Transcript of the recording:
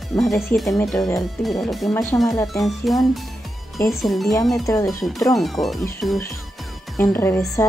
Más de 7 metros de altura. Lo que más llama la atención es el diámetro de su tronco y sus enrevesadas.